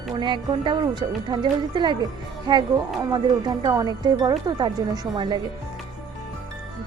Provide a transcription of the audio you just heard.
0.75 ঘন্টা আবার উঠান ঝাড়ু দিতে লাগে? হ্যাঁ গো, আমাদের উঠানটা অনেকটাই বড় তো, তার জন্য সময় লাগে।